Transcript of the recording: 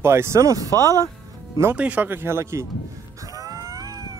Pai, você não fala, não tem choque aquela aqui.